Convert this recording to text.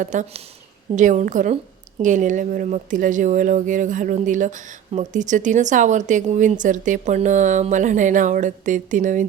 आता जेवण करून गेलेलं आहे बरं. मग तिला जेवायला वगैरे घालून दिलं. मग तिचं तिनंच आवडते, विंचरते, पण मला नाही ना आवडत ते तिनं.